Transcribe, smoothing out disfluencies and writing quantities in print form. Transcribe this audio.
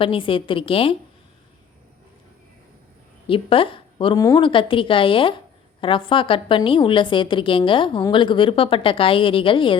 பண்ணி சேர்த்துருக்கேன். இப்போ ஒரு 3 கத்திரிக்காயை ரஃப்பாக கட் பண்ணி உள்ளே சேர்த்துருக்கேங்க. உங்களுக்கு விருப்பப்பட்ட காய்கறிகள்.